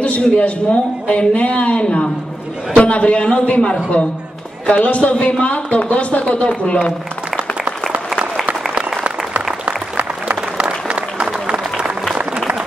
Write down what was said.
Του συνδυασμού 9-1, τον αυριανό δήμαρχο. Καλώ στο βήμα τον Κώστα Κοντόπουλο.